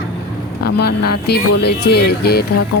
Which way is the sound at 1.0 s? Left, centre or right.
Left.